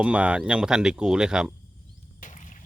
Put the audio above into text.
ผมยังบ่ทันได้กู้เลยครับ